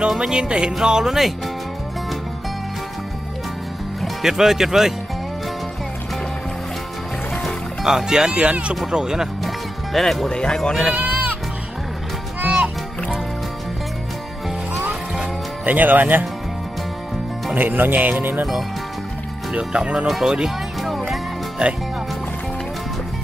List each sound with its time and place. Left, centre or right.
0.1 s speech: centre
4.2 s speech: centre
7.8 s speech: centre
9.9 s speech: centre
10.3 s speech: centre
12.4 s music: centre
15.6 s speech: right
17.6 s speech: right
19.5 s speech: right
20.1 s speech: centre
20.3 s music: centre
21.6 s speech: centre